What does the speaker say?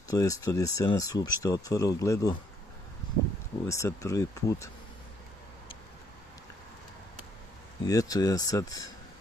To jest od jesenas uopšte otvarao, gledao. Ovo je sad prvi put. I eto, ja sad